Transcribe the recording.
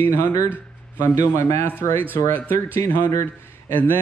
1300, if I'm doing my math right. So we're at 1300, and then